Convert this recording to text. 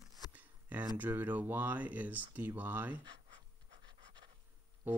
And derivative of y is dy.